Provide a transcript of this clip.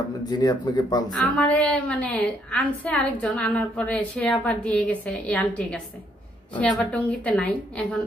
যিনি আপনাকে পালছেন? আমারে মানে আনছে আরেকজন, আনার পরে সে আবার দিয়ে গেছে এই আন্টির কাছে, সে আবার টঙ্গিতে নাই এখন।